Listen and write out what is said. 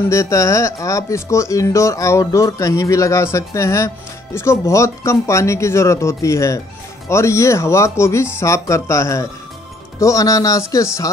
देता है। आप इसको इंडोर आउटडोर कहीं भी लगा सकते हैं। इसको बहुत कम पानी की ज़रूरत होती है और ये हवा को भी साफ़ करता है। तो अनानास के साथ।